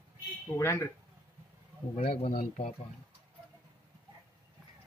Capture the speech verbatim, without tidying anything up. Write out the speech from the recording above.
ಉಗುಳ್ಯಾನ್ರಿ. ಉಗುಳ್ಯಾಕ ಬಂದಲ್ಲ ಪಾಪ.